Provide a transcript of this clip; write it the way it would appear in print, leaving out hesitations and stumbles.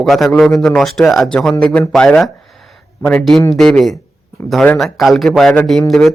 পোকা থাকলেও কিন্তু নষ্ট হয়। আর যখন দেখবেন পায়রা মানে ডিম দেবে, ধরেন কালকে পায়রাটা ডিম দেবে,